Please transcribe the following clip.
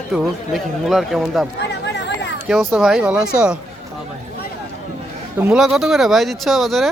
একটু দেখি মূলার কেমন দাম। কি অবস্থা ভাই, ভালো আছো? তো মূলা কত করে ভাই দিচ্ছ বাজারে?